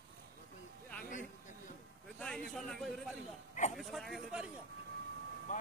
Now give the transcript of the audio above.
আমি পারি না, আমি শট দিতে পারি না।